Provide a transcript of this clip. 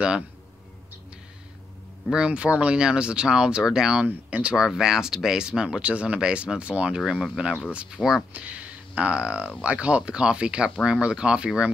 The room formerly known as the child's, or down into our vast basement, which isn't a basement, it's a laundry room. I've been over this before. I call it the coffee cup room or the coffee room.